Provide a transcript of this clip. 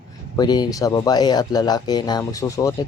Pwede sa babae at lalaki na magsusuot nito.